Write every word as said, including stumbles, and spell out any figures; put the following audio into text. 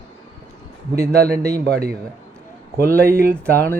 முடிந்தால் ரெண்டையும் பாடிடுறேன். கொல்லையில் தானு.